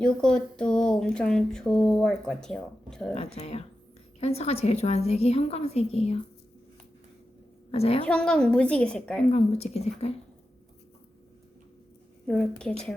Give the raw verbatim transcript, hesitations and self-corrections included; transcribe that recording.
이것도 엄청 좋아할 것 같아요. 저 맞아요. 현서가 제일 좋아하는 색이 형광색이에요. 맞아요? 형광 무지개 색깔. 형광 무지개 색깔. 이렇게 잘.